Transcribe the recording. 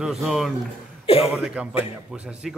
Son magos de campaña. Pues así.